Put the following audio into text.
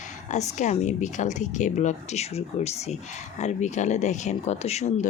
আজকে আমি বিকাল থেকে ব্লগটি শুরু করছি। আর বিকালে দেখেন কত সুন্দর।